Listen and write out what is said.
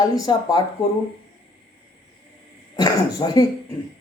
চালিসা পাঠ করুন। সরি।